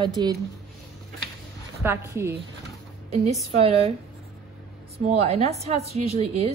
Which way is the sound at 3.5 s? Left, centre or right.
Centre.